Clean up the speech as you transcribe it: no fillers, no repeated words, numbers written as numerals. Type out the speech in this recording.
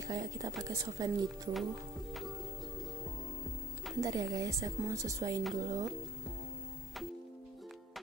Kayak kita pakai softlens gitu. Bentar ya guys, aku mau sesuaiin dulu.